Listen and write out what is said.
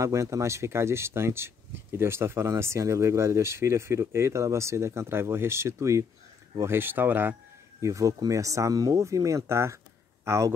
Aguenta mais ficar distante. E Deus está falando assim, aleluia, glória a Deus, filha, filho, eita, labaceida, cantrai, vou restituir, vou restaurar e vou começar a movimentar algo.